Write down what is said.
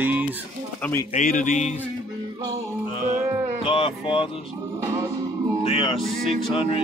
These, I mean, 8 of these Godfathers. They are 600.